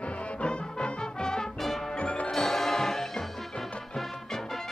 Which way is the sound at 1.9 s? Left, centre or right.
Left.